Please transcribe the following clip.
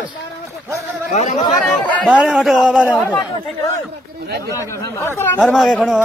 ٻاهريان وٺو بابا، ٻاهريان وٺو. هر مان کي کڻو.